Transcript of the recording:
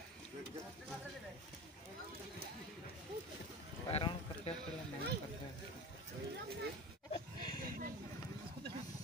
ପାରଣ କରକେ ପଡ଼ିବ, ନାଇଁ କରକେ।